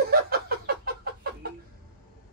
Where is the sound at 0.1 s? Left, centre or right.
Right.